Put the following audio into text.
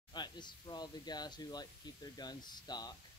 All right, this is for all the guys who like to keep their guns stock.